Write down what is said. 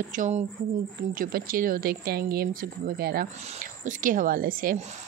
बच्चे जो देखते हैं गेम्स वगैरह, उसके हवाले से।